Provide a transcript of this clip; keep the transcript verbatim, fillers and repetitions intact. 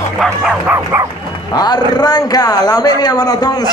Arranca la media maratón.